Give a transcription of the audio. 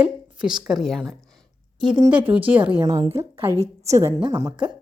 Fish കറിയാണ്. ഇതിന്റെ രുചി അറിയണമെങ്കിൽ കഴിച്ച് തന്നെ നമുക്ക്.